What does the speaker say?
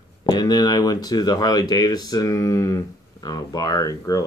And then I went to the Harley Davidson bar and grill.